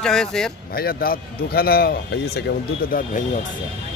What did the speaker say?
হয়েছে এর? ভাইয়া দাঁত দুখানা হয়েছে, কেমন দুটো দাঁত ভেঙে যাচ্ছে।